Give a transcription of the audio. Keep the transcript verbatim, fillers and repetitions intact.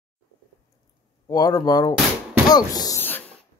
Water bottle. Oh!